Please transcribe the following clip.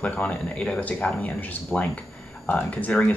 Click on it in AWS Academy and it's just blank. And considering it's